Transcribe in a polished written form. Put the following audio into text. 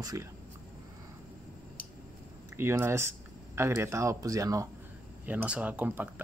Fill. Y una vez agrietado, pues ya no se va a compactar.